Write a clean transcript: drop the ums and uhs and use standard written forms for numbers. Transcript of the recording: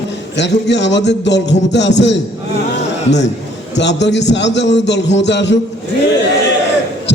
এখন কি আমাদের দল ক্ষমতা আছে? নাই। তো আপনারা কি চান যে আমাদের দল ক্ষমতা আসুক?